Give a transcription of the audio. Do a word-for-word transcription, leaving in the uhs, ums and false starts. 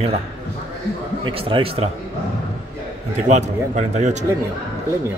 Mierda. Extra, extra. veinticuatro, cuarenta y ocho. Premio, premio.